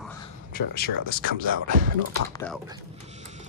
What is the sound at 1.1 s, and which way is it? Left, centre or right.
Speech, right.